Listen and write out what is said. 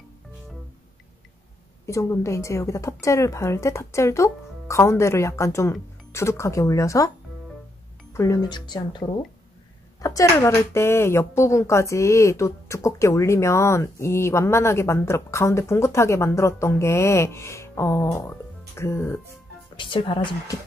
이 정도인데 이제 여기다 top gel을 바를 때 top gel도 가운데를 약간 좀 두둑하게 올려서 볼륨이 죽지 않도록. Top gel을 바를 때 옆부분까지 또 두껍게 올리면 이 완만하게 만들어 가운데 봉긋하게 만들었던 게 빛을 발하지